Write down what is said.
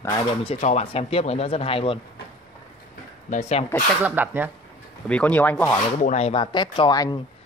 Đấy, bây giờ mình sẽ cho bạn xem tiếp cái nữa rất hay luôn. Đây, xem cái cách lắp đặt nhé. Vì có nhiều anh có hỏi về cái bộ này và test cho anh.